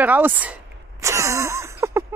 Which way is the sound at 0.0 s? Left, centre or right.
Centre.